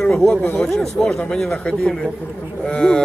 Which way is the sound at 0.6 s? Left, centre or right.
Centre.